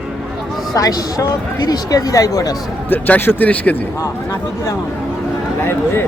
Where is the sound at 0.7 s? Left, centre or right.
Left.